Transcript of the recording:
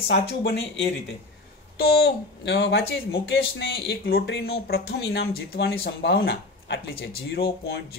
સાચું બને એ રીતે. તો વાંચીએ. મુકેશને એક લોટરીનો પ્રથમ ઇનામ જીતવાની સંભાવના આટલી છે, 0.